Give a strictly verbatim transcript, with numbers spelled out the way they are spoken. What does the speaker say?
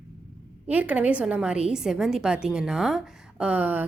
ஏற்கனவே சொன்ன மாதிரி செவ்வந்தி பார்த்திங்கன்னா.